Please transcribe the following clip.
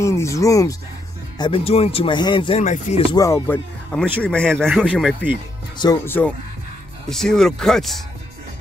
These rooms I've been doing to my hands and my feet as well, but I'm going to show you my hands. I don't show you my feet. So you see the little cuts.